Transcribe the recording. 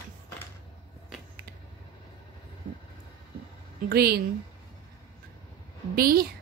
Green. B.